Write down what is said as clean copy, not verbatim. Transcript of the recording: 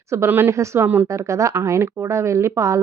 సుబ్రహ్మణ్యేశ్వర స్వామి ఉంటారు కదా, ఆయన కూడా వెళ్ళి పాలు.